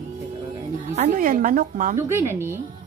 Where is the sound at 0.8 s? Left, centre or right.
Right.